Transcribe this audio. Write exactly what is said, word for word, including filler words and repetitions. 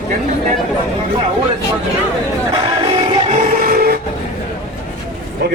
ಅವ್ರ.